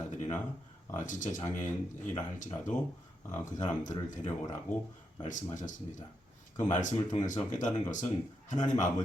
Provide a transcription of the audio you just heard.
자들이나 지체장애인이라 할지라도 그 사람들을 데려오라고 말씀하셨습니다. 그 말씀을 통해서 깨달은 것은 하나님 아버지.